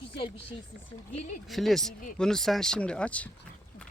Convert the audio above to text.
Güzel bir şeysin sen. Deli, deli, deli. Filiz, bunu sen şimdi aç.